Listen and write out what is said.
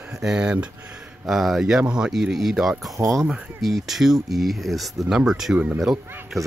And YamahaE2E.com, E2E is the number 2 in the middle, because